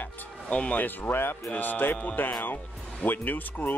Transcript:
Oh my. It's wrapped and it's stapled down with new screws.